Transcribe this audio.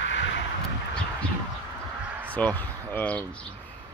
So.